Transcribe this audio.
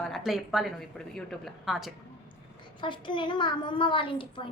అట్లా చెప్పాలి నువ్వు ఇప్పుడు యూట్యూబ్లో. చెప్పు. ఫస్ట్ నేను మా అమ్మమ్మ వాళ్ళ ఇంటికి పోయినా.